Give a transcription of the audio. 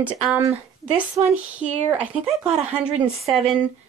And this one here, I think I got 107.